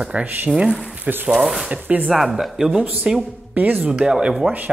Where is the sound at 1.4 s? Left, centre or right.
Centre.